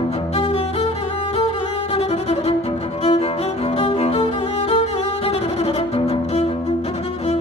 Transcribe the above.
(no speech)